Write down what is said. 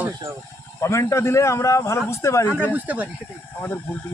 কমেন্টটা দিলে আমরা ভালো বুঝতে পারি যে আমরা বুঝতে পারি সেটাই। আমাদের ভুল।